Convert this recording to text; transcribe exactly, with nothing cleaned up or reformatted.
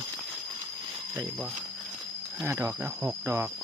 ได้บ่ ห้าดอกแล้วหกดอก